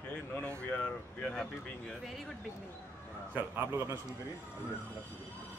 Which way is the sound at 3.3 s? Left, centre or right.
Right.